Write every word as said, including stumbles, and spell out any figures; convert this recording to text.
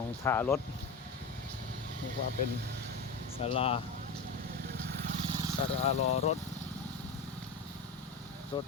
องท่ารถ เรียกว่าเป็น ศาลา ศาลารอรถ รถ